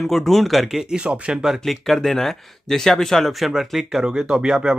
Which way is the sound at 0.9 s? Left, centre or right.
Right.